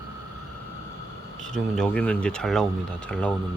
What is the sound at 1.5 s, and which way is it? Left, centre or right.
Speech, centre.